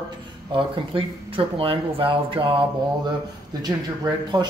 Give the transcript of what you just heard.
Complete triple angle valve job, all the gingerbread, plus.